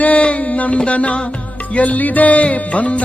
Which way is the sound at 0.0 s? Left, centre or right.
Left.